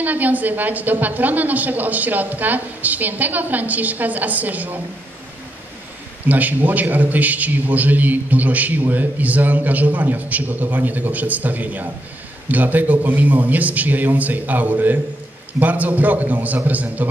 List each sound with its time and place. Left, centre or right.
0.0 s a man's voice: right
6.2 s a man's voice: right